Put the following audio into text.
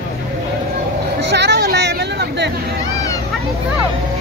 الشعراوي اللي هيعمل لنا فضيحة.